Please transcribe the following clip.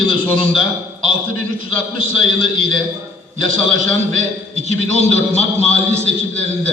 Yılı sonunda 6360 sayılı ile yasalaşan ve 2014 Mart mahalli seçimlerinde.